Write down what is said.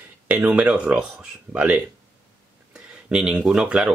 en números rojos, ¿vale? Ni ninguno, claro.